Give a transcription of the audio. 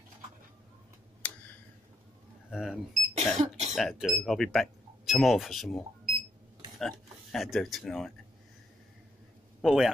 That'll do. I'll be back tomorrow for some more. That'll do tonight. What are we up?